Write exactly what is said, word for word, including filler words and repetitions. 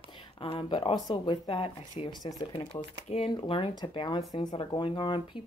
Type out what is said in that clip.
Um, but also with that, I see your Six of Pentacles again, learning to balance things that are going on. People.